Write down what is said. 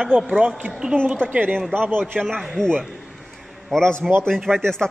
A GoPro que todo mundo tá querendo, dar uma voltinha na rua. Agora as motos a gente vai testar.